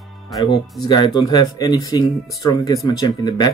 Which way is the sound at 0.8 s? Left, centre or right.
Centre.